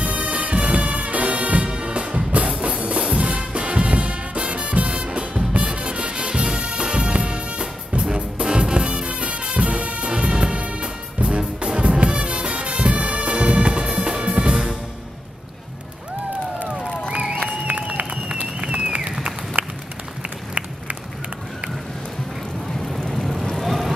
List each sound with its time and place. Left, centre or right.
0.0 s music: right
1.7 s music: right
9.6 s music: right
12.8 s bagpipes: right
14.2 s music: right
14.5 s music: centre
17.1 s a sound: right
17.7 s music: right
18.6 s a sound: right
19.6 s a sound: right
23.1 s vehicle: centre
23.6 s boat: centre